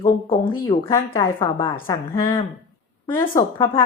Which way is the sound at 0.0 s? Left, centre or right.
Left.